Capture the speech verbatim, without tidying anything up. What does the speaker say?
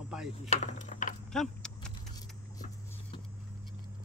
I'll buy you some. Come.